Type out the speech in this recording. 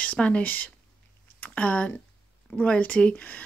Spanish royalty.